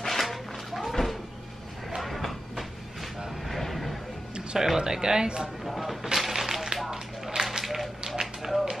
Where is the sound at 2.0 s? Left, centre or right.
Centre.